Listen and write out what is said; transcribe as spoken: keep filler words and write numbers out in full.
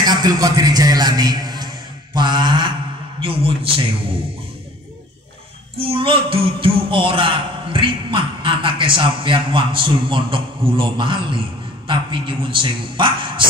Abdul Qadir Jailani, Pak, nyuwun sewu. Kula dudu ora nrima anake sampean wangsul mondok kula malih, tapi nyuwun sewu, Pak.